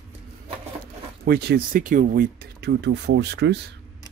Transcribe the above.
which is secure with 2 to 4 screws.